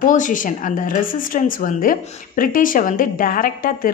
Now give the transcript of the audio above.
Opposition, அந்த resistance வந்து பிரிட்டிஷை வந்து டைரெக்டாக.